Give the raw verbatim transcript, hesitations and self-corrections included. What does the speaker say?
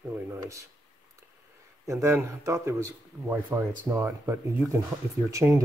Really nice. And then I thought there was Wi-Fi, it's not, but you can, if you're chained